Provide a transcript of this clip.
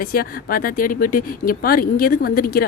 கடைசியாக பார்த்தா தேடி போயிட்டு இங்கே பாரு, இங்கே எதுக்கு வந்து நிற்கிற?